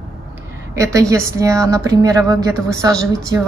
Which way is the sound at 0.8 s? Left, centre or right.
Centre.